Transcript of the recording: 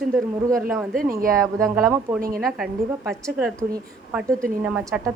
திருச்செந்தூர் முருகர்லாம் வந்து நீங்கள் புதன்கிழமை போனீங்கன்னா கண்டிப்பாக பச்சை கலர் துணி, பட்டு துணி, நம்ம சட்டை.